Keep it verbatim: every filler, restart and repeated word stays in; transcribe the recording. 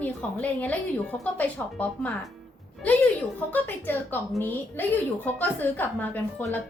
มีของเล่นเงี้ยแล้วอยู่ๆเขาก็ไปช็อป Pop Mart แล้วอยู่ๆเขาก็ไปเจอกล่องนี้ แล้วอยู่ๆเขาก็ซื้อกลับมากันคนละ